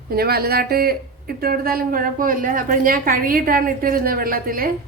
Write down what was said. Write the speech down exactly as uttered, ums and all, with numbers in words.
പിന്നെ വലുതായിട്ട് ഇട്ട് കൊടുത്താലും കുഴപ്പമില്ല. അപ്പോൾ ഞാൻ കഴുകിയിട്ടാണ് ഇട്ടിരുന്നത് വെള്ളത്തിൽ.